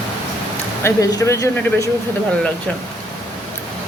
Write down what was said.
এই ভেজিটেবলের জন্য এটা বেশি খেতে ভালো লাগছে।